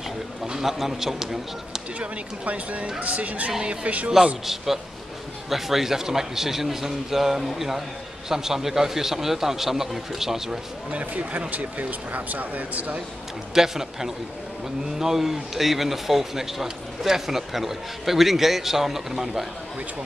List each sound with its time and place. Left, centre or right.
0.6 s speech: centre
2.0 s speech: right
5.5 s speech: centre
10.9 s speech: right
13.6 s speech: centre